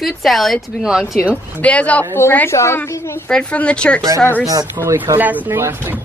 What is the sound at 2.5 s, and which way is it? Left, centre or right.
Speech, left.